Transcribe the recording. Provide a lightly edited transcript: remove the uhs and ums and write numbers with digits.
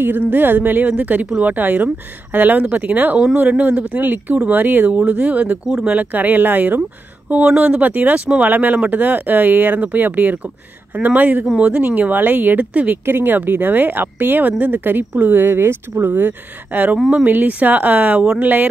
இருந்து அது மேலேயே வந்து கரிப்புழுவாட்டம் ஆயிரும். அதெல்லாம் வந்து பார்த்திங்கன்னா ஒன்று ரெண்டு வந்து பார்த்திங்கன்னா லிக்யூடு மாதிரி அது உழுது அந்த கூடு மேலே கரையெல்லாம் ஆயிரும். ஒன்று வந்து பார்த்திங்கன்னா சும்மா வலை மேலே மட்டும்தான் இறந்து போய் அப்படியே இருக்கும். அந்த மாதிரி இருக்கும்போது நீங்கள் வலை எடுத்து வைக்கிறீங்க அப்படின்னாவே அப்பயே வந்து இந்த கரிப்புழு, வேஸ்ட் புழுவு ரொம்ப மெல்லிசாக ஒன் லேயர்.